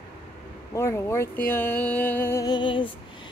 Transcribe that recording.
More Haworthias.